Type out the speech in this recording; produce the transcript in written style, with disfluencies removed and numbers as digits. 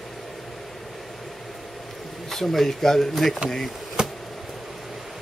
Somebody's got a nickname.